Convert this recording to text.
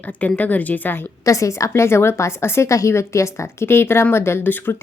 अत्यंत गरजेचं आहे. तसेच आपल्या जवळपास असे काही व्यक्ती असतात की ते इतरांबद्दल दुष्कृत्य.